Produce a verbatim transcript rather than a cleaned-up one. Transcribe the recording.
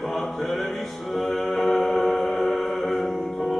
Battere mi sento.